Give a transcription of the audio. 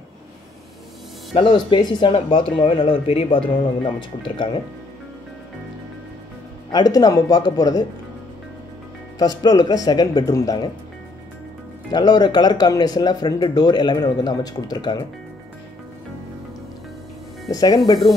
நல்ல ஒரு ஸ்பேசிஸான பாத்ரூமாகவே நல்ல ஒரு பெரிய பாத்ரூமாகவே நமக்கு வந்து அமைச்சு கொடுத்துருக்காங்க. அடுத்து நம்ம பார்க்க போகிறது ஃபஸ்ட் ஃப்ளோரில் இருக்கிற செகண்ட் பெட்ரூம் தாங்க. நல்ல ஒரு கலர் காம்பினேஷனில் ஃப்ரண்ட் டோர் எல்லாமே நமக்கு வந்து அமைச்சு கொடுத்துருக்காங்க. இந்த செகண்ட் பெட்ரூம்.